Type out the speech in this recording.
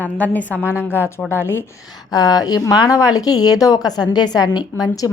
అందరినీ సమానంగా చూడాలి. ఈ మానవాళికి ఏదో ఒక సందేశాన్ని, మంచి.